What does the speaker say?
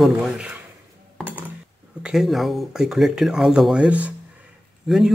One wire. Okay, now I connected all the wires. When you